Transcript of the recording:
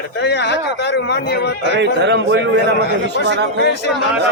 હવે ધર્મ બોલ્યું એના માટે વિશ્વાસ રાખો.